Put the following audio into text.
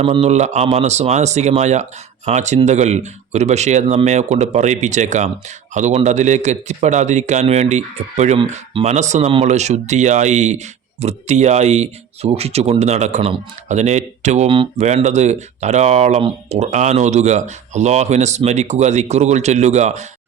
എന്നുള്ള ആ മാനസികമായ ആ ചിന്തകൾ ഒരുപക്ഷേ അത് നമ്മെ കൊണ്ട് പറയിപ്പിച്ചേക്കാം. അതുകൊണ്ട് അതിലേക്ക് എത്തിപ്പെടാതിരിക്കാൻ വേണ്ടി എപ്പോഴും മനസ്സ് നമ്മൾ ശുദ്ധിയായി വൃത്തിയായി സൂക്ഷിച്ചു കൊണ്ട് നടക്കണം. അതിനേറ്റവും വേണ്ടത് ധാരാളം ഖുർആൻ ഓതുക, അള്ളാഹുവിനെ സ്മരിക്കുക, ദിക്റുകൾ ചൊല്ലുക.